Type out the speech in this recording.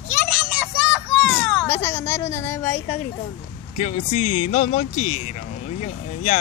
¡Cierra los ojos! Vas a ganar una nueva hija gritona. Que, sí, no, no quiero. Ya.